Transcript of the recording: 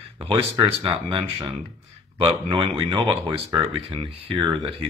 The Holy Spirit's not mentioned, but knowing what we know about the Holy Spirit, we can hear that he